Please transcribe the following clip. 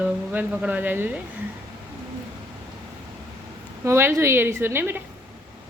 Mobile પકડવા જાય છે. મોબાઈલ જોઈએ રીસુ ને બેટા.